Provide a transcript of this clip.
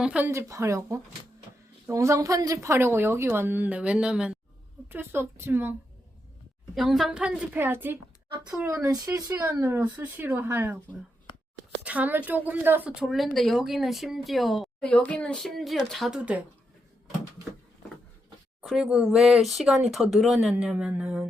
편집하려고? 영상 편집하려고 여기 왔는데, 왜냐면 어쩔 수 없지 뭐. 영상 편집해야지. 앞으로는 실시간으로 수시로 하려고요. 잠을 조금 자서 졸린데 여기는 심지어 자도 돼. 그리고 왜 시간이 더 늘어났냐면은.